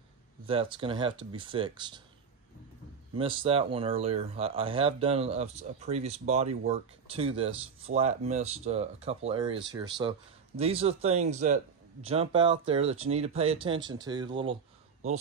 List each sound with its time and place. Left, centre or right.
0.5 s speech: centre
3.2 s speech: centre